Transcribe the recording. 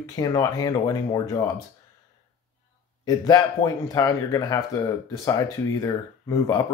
Cannot handle any more jobs. At that point in time, you're going to have to decide to either move up.